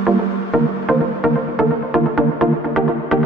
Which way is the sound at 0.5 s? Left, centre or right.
Centre.